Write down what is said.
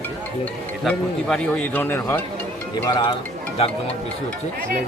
এটা প্রতিবারই ওই ধরনের হয়, এবার আর জাঁকজমক বেশি হচ্ছে।